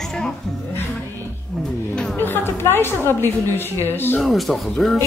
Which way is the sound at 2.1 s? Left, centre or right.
Left.